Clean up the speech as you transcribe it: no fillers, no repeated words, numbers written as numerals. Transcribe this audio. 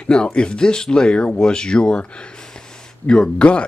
Now, if this layer was your gut,